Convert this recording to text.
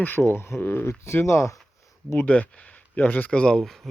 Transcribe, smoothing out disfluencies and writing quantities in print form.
Ну що, ціна буде, я вже сказав,